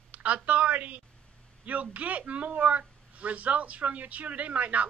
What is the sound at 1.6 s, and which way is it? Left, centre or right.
A man's voice, right.